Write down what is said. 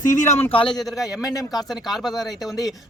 CV Raman college ఎదురుగా M&M cars అని car Bazar అయితే ఉంది.